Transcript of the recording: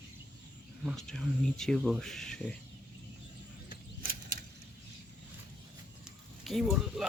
মাছটা এখন নিচে বসছে। কি বললাম?